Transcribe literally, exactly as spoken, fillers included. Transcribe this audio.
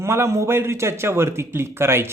तुम्हाला मोबाईल रिचार्जच्या वरती क्लिक करायचे.